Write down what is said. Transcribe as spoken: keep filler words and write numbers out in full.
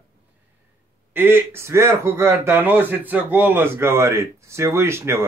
И сверху, говорит, доносится голос, говорит, Всевышнего.